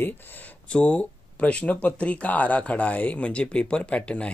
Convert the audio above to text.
जो प्रश्नपत्रिका आराखडा आहे, म्हणजे पेपर पॅटर्न आहे.